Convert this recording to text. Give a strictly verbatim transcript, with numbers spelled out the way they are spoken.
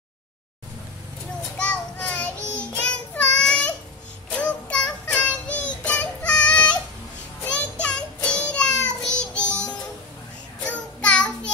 Look how high we can fly. Look how high we can fly. We can see the wedding. Look how.